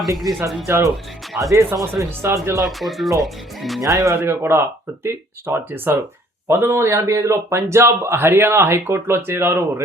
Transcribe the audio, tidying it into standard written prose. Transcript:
Degree సాధించారు. అదే సంవత్సరం హిస్సార్ జిల్లా కోర్టులో న్యాయవాదిగా కూడా వృత్తి స్టార్ట్ చేశారు. 1985లో పంజాబ్ హర్యానా హైకోర్టులో చేరారు.